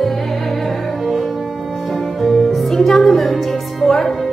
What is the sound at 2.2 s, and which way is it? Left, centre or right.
Music, centre.